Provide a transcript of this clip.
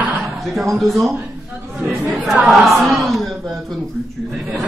J'ai 42 ans? Merci, bah, toi non plus. Tu es.